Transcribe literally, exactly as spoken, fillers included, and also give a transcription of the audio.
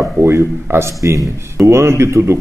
Apoio às PIMES. No âmbito do